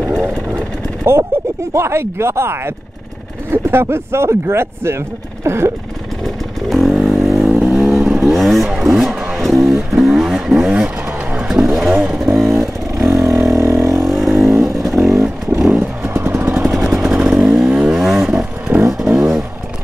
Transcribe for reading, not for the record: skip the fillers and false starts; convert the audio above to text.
Oh my God! That was so aggressive.